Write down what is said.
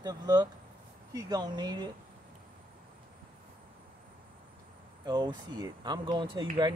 Of luck. He gonna need it. Oh, shit. I'm gonna tell you right